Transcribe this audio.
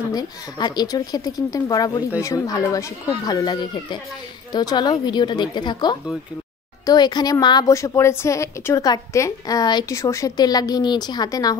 আর এঁচোড় খেতে কিন্তু আমি বরাবরই ভীষণ ভালোবাসি, খুব ভালো লাগে খেতে। তো চলো ভিডিওটা দেখতে থাকো। তো এখানে মা বসে পড়েছে এঁচোড় কাটতে, একটু সর্ষের তেল লাগিয়ে নিয়েছে হাতে, না।